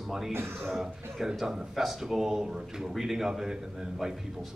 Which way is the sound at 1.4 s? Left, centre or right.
Centre.